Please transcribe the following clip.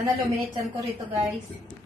Sana lumiit ko rito, guys.